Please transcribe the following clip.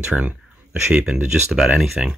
Turn a shape into just about anything.